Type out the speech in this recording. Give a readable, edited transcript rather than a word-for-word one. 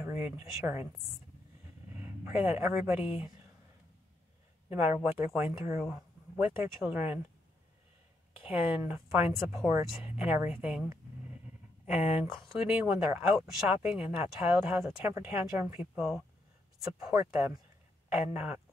Reassurance. Pray that everybody, no matter what they're going through with their children, can find support in everything, including when they're out shopping and that child has a temper tantrum, people support them and not